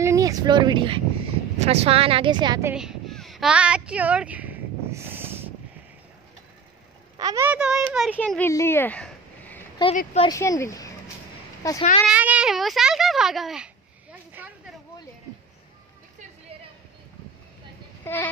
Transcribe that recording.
नहीं explore video है। असफान आगे से आते हुए आज छोड़। अबे तो वही पर्शियन बिल्ली है, और एक पर्शियन बिल्ली। असफान आ गए हैं, वो साल का भागा है। वो ले रहे हैं।